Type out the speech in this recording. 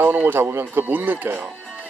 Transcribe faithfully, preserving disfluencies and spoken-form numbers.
나오는 걸 잡으면 그 못 느껴요.